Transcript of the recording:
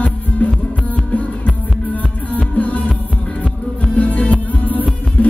อดทนมานะมาเป็นเวลาช้านานบอกเก่าให้เขารู้กันนะเสียหมดนั้น